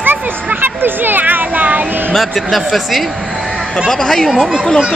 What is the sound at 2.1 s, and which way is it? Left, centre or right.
A man's voice, centre.